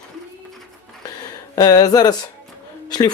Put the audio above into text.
Зараз.